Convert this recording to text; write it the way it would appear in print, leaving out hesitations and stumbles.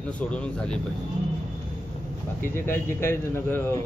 सोडवणूक झाली पाहिजे. बाकीचे काय जे काय नगर.